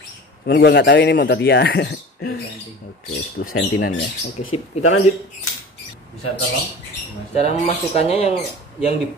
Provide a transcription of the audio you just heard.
Cuman gua nggak tahu ini motor dia. Oke, 10 sentinan ya. Oke, sip. Kita lanjut. Bisa tolong? Cara memasukkannya yang di